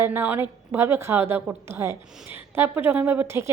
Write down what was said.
না, অনেকভাবে খাওয়া দাওয়া করতে হয়। তারপর যখন এভাবে ঠেকে।